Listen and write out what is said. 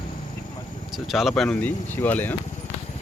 So చాలా పైన ఉంది శివాలయం.